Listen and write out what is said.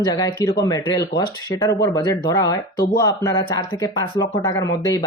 জায়গায় কিরকম material cost সেটার উপর বাজেট ধরা হয়। তবুও আপনারা 4 থেকে 5 লক্ষ টাকার মধ্যে এই।